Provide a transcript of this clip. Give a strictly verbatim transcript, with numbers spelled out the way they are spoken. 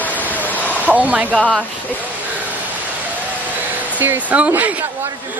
Oh my gosh. Seriously. Oh my God. Water.